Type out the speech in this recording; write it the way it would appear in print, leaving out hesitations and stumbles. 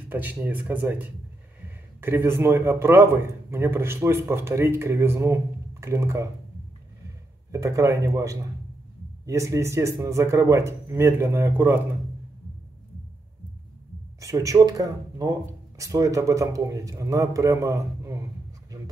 Точнее сказать, кривизной оправы мне пришлось повторить кривизну клинка. Это крайне важно. Если, естественно, закрывать медленно и аккуратно, все четко, но стоит об этом помнить. Она прямо, ну, скажем